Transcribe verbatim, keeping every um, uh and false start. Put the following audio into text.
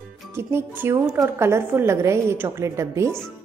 कितने क्यूट और कलरफुल लग रहे हैं ये चॉकलेट डब्बे।